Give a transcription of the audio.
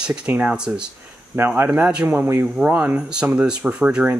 16 ounces. Now, I'd imagine when we run some of this refrigerant